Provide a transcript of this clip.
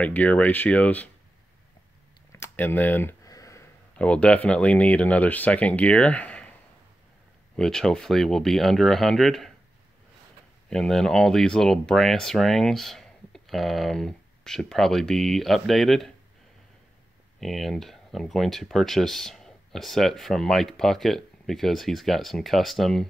Gear ratios. And then I will definitely need another second gear, which hopefully will be under 100. And then all these little brass rings should probably be updated. And I'm going to purchase a set from Mike Puckett because he's got some custom